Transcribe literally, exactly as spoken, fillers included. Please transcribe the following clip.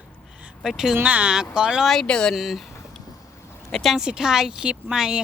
ไปถึงอ่าเกาะลอยเดิน ก็จังสิถ่ายคลิปใหม่.